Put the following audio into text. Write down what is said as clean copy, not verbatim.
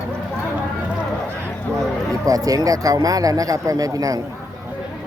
นี่พ่อเสียงก็เข้ามาแล้วนะครับพ่อแม่พี่น้อง